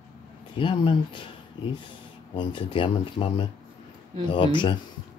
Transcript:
Diament i słońce. Diament mamy. Dobrze.